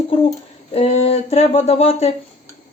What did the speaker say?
Цукру треба давати.